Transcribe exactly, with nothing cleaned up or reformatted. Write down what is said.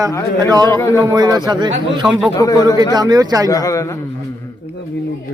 একটা অন্য মহিলার সাথে সম্পর্ক করুক, এটা আমিও চাই না।